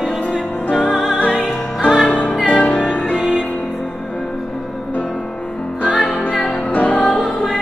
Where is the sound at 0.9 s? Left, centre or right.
Centre.